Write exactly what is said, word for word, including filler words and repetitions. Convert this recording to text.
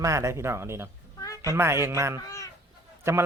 มาได้พี่น้องอันนี้นะ มันมาเองมัน จะมา